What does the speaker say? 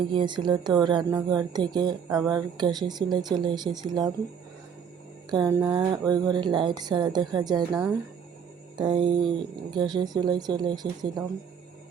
গিয়েছিল, তো রান্নাঘর থেকে আবার গ্যাসের চুলায় চলে এসেছিলাম, কেননা ওই ঘরে লাইট ছাড়া দেখা যায় না, তাই গ্যাসের চুলায় চলে এসেছিলাম।